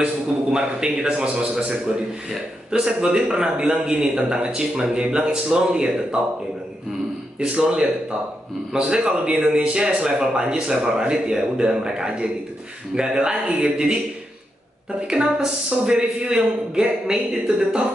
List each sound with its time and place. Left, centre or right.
0.0 s a man's voice: centre
7.3 s a man's voice: right
15.0 s speech: centre